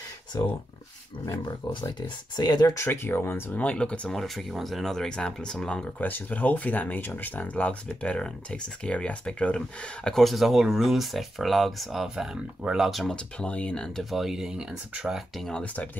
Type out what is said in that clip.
So remember, it goes like this. So yeah, they're trickier ones. We might look at some other tricky ones in another example, some longer questions, but hopefully that made you understand logs a bit better and takes the scary aspect out of them. Of course, there's a whole rule set for logs of where logs are multiplying and dividing and subtracting and all this type of thing.